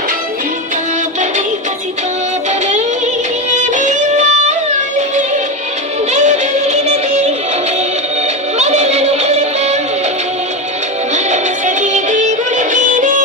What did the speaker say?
నీ పాపమై పసి పాపమై ఏమివ్వాలి? దయగలిగిన దేవుడే మనలను కలిపాడే, వరమొసగే దేవుడికి.